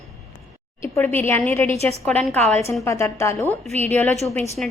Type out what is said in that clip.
ఇప్పుడు బిర్యానీ రెడీ చేసుకోవడానికి కావాల్సిన పదార్థాలు వీడియోలో చూపించిన.